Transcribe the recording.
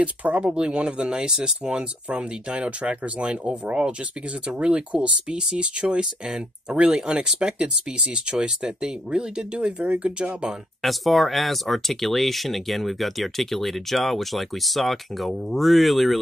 It's probably one of the nicest ones from the Dinotrackers line overall, just because it's a really cool species choice and a really unexpected species choice that they really did do a very good job on. As far as articulation, again, we've got the articulated jaw, which, like we saw, can go really, really